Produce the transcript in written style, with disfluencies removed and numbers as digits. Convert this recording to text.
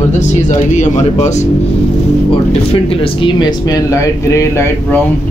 ज़बरदस्त चीज़ आई हुई है हमारे पास और different colour scheme है इसमें, light grey, light brown.